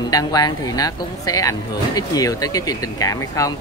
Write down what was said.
Đăng quang thì nó cũng sẽ ảnh hưởng ít nhiều tới cái chuyện tình cảm hay không.